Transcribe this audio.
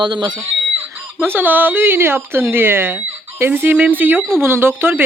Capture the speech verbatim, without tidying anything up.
Ağladı Masal. Masal ağlıyor yine yaptın diye. Emziği memziği yok mu bunun doktor bey?